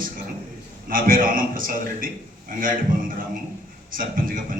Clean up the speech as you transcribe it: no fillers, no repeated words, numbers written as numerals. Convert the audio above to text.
నమస్కారం. నా పేరు ఆనం ప్రసాద్ రెడ్డి, వెంగారెడ్డిపాలెం గ్రామం సర్పంచ్గా.